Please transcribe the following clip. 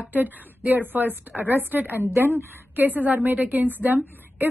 They are first arrested and then cases are made against them.